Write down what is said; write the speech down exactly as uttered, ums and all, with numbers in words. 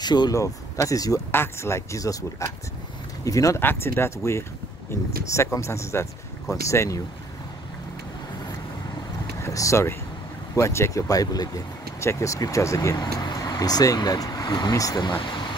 Show love. That is, you act like Jesus would act. If you're not acting that way in circumstances that concern you, sorry, go and check your Bible again. Check your scriptures again. He's saying that you've missed the mark.